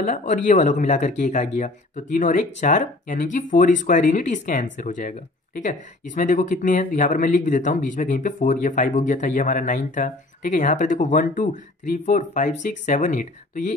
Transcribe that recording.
और ये वाला को मिला करके एक आ गया, तो 3 और 1 4, यानी कि 4 स्क्वायर यूनिट इसका आंसर हो जाएगा। ठीक है, इसमें देखो कितने हैं, तो यहाँ पर मैं लिख भी देता हूँ बीच में कहीं पे 4, ये 5 हो गया था, ये हमारा 9 था। ठीक है, यहाँ पर देखो 1 2 3 4 5 6 7 8, तो ये।